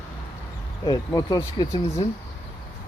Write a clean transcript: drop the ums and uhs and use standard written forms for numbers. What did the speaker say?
Evet, motosikletimizin